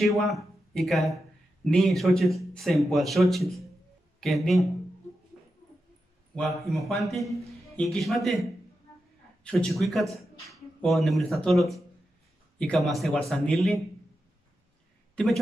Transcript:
Ika ni xochitl, sempoalxochitl, kej ni. Huan imojuanti, ¿inkixmatij xochikuikatl o nemilojtlajtolotl ika maseualsanili?